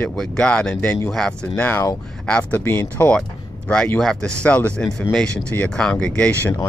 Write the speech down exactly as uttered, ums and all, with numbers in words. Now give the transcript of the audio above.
With God, and then you have to now, after being taught, right, you have to sell this information to your congregation on.